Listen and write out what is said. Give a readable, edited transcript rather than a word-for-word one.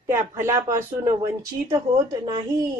त्या फलापासून वंचित होत नाही.